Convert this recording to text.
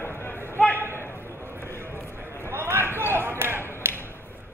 Vai! Marco!